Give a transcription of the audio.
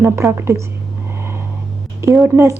На практиці. І одне з